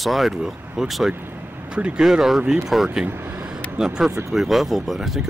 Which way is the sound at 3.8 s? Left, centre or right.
Centre.